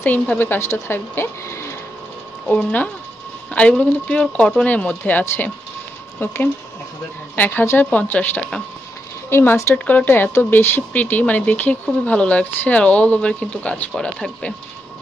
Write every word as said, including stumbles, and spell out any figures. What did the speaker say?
সেমভাবে কাজটা থাকবে। ওড়না, আর এগুলো কিন্তু পিওর কটনের মধ্যে আছে। ওকে, এক হাজার পঞ্চাশ টাকা। এই মাস্টার্ড কালারটা এত বেশি প্রিটি, মানে দেখে খুবই ভালো লাগছে। আর অল ওভার কিন্তু কাজ করা থাকবে।